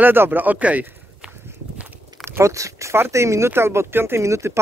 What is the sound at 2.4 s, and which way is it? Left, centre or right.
Speech, right.